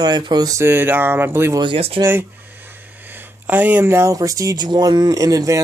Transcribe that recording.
I posted, I believe it was yesterday. I am now Prestige 1 in Advanced.